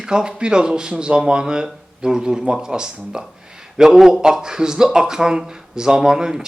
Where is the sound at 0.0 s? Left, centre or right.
Centre.